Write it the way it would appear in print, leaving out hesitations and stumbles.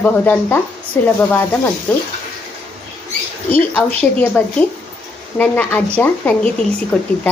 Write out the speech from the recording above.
ಬಹುದಂತ ಸುಲಭವಾದ ಮದ್ದು. ಈ ಔಷಧಿಯ ಬಗ್ಗೆ ನನ್ನ ಅಜ್ಜ ನನಗೆ ತಿಳಿಸಿಕೊಟ್ಟಿದ್ದಾರೆ.